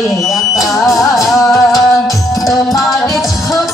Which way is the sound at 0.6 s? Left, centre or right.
Centre.